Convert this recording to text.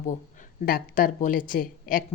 Doctor বলেছে এক।